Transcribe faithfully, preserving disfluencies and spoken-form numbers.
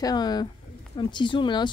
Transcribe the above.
Faire un, un petit zoom là.